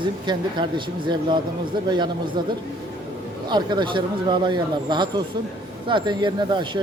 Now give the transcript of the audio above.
Bizim kendi kardeşimiz, evladımızdır ve yanımızdadır. Arkadaşlarımız ve Alanyalılar rahat olsun. Zaten yerine de aşağı